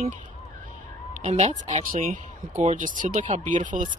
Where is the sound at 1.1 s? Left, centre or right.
Right.